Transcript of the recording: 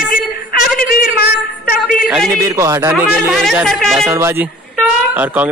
अग्निवीर को हटाने के लिए इधर भाषणबाजी और कांग्रेस।